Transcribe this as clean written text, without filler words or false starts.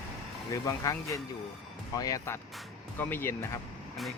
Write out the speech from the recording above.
หรือบางครั้งเย็นอยู่ พอแอร์ตัดก็ไม่เย็นนะครับ อันนี้